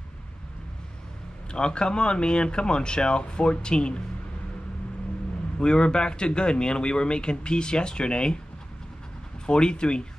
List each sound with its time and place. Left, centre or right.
1.5 s speech: left
5.6 s speech: left
9.5 s speech: left